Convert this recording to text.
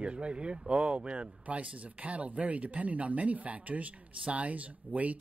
Right here. Oh, man. Prices of cattle vary depending on many factors: size, weight,